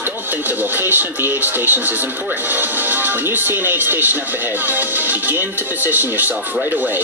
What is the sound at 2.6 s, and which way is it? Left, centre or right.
Speech, right.